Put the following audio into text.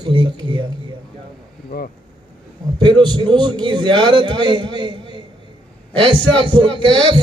तख्लीक किया और फिर उस नूर की ज़ियारत में ऐसा पुरकैफ।